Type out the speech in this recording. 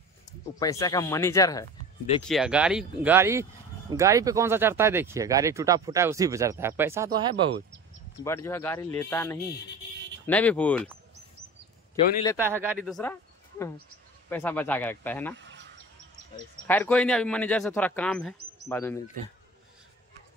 वो पैसा का मैनेजर है। देखिए गाड़ी गाड़ी गाड़ी पे कौन सा चढ़ता है, देखिए गाड़ी टूटा फूटा है उसी पे चढ़ता है। पैसा तो है बहुत, बट जो है गाड़ी लेता नहीं है। नहीं विपुल, क्यों नहीं लेता है गाड़ी दूसरा? पैसा बचा के रखता है ना। खैर कोई नहीं, अभी मैनेजर से थोड़ा काम है, बाद में मिलते हैं।